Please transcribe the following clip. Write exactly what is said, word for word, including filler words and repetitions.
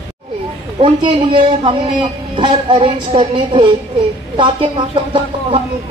उनके लिए हमने घर अरेंज करने थे ताकि उन को हम।